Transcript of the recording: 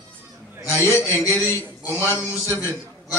Naye engeri omwami Museveni.